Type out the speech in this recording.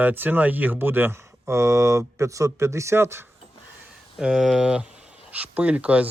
Ціна їх буде 550. Шпилька.